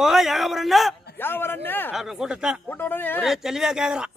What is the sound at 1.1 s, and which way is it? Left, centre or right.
Speech, left.